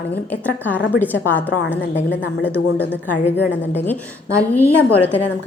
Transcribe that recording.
എത്ര കറ പിടിച്ച പാത്രമാണെന്നുണ്ടെങ്കിലും നമ്മളിതുകൊണ്ടൊന്ന് കഴുകുകയാണെന്നുണ്ടെങ്കിൽ നല്ല പോലെ തന്നെ നമുക്ക്.